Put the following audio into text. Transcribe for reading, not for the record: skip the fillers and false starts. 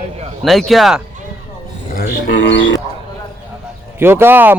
নাইকা। কেউ কা?